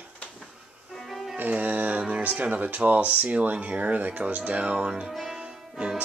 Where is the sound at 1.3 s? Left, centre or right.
Right; by 5.4 s centre.